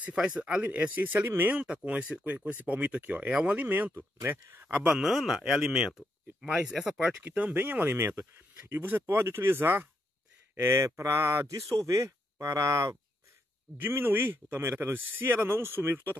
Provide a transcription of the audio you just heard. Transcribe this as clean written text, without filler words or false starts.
Se alimenta com esse palmito aqui, ó. É um alimento, né? A banana é alimento, mas essa parte aqui também é um alimento. E você pode utilizar para dissolver, para diminuir o tamanho da pedra. Se ela não sumir